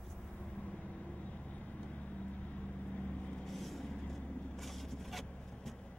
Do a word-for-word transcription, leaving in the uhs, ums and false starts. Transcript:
(no speech)